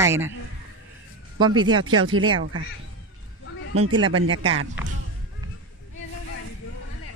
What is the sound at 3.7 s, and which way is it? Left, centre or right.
Speech, right.